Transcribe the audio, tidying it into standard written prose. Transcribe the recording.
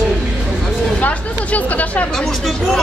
А что случилось, когда шайбу? Потому что гол.